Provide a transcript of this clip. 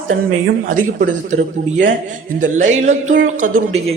தன்மையும் அதிகப்படுத்தி தரக்கூடிய இந்த லைலத்துல் கத்ருடைய